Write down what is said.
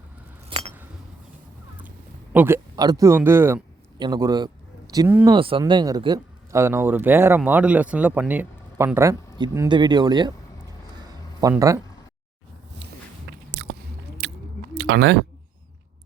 Okay, அடுத்து வந்து எனக்கு ஒரு சின்ன சந்தேகம் இருக்குது. அதை நான் ஒரு வேறு மாடுலேஷனில் பண்ணுறேன், இந்த வீடியோவிலேயே பண்ணுறேன். அண்ணே.